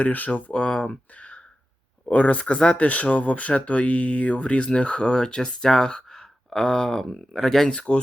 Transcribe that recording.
Вирішив розказати, що взагалі-то і в різних частях Радянського.